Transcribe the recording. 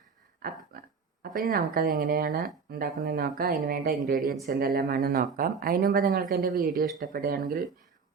അപ്പോൾ ഇനി നമുക്കത് എങ്ങനെയാണ് ഉണ്ടാക്കുന്നത് നോക്കാം. അതിന് വേണ്ട ഇൻഗ്രീഡിയൻസ് എന്തെല്ലാമാണ് നോക്കാം. അതിന് മുമ്പ് നിങ്ങൾക്ക് എന്റെ വീഡിയോ ഇഷ്ടപ്പെടുകയാണെങ്കിൽ